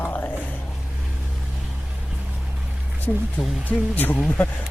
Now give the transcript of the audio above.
Ching chung ching chung.